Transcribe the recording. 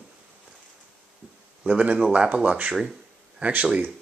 Living in the lap of luxury. Actually,